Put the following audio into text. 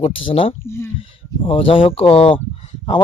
করতেছে না? ও যাই হোক।